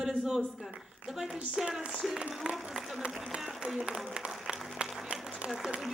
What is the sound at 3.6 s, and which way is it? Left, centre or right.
Speech, right.